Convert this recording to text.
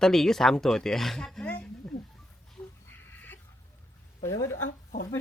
ตอรี่อยู่สามตัวเตี๋ย ไปแล้วเอ้าผมไป